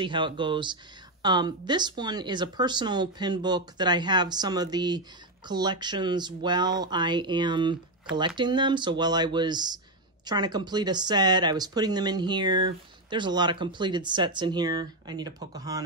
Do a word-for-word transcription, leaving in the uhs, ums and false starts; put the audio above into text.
See how it goes. Um, this one is a personal pin book that I have some of the collections while I am collecting them. So while I was trying to complete a set, I was putting them in here. There's a lot of completed sets in here. I need a Pocahontas.